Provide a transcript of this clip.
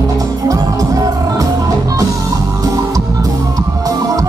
Y una mujer.